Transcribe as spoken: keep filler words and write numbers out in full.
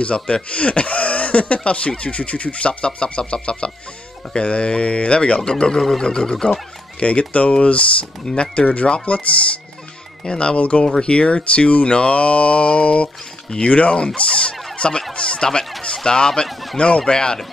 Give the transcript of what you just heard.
Up there. Oh, shoot, shoot, shoot, shoot, shoot, stop, stop, stop, stop, stop, stop, stop. Okay, there we go. Go, go, go, go, go, go, go, go. Okay, get those nectar droplets. And I will go over here to... No, you don't. Stop it, stop it, stop it. No, bad.